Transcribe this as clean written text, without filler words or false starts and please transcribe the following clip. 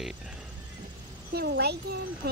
Waiting.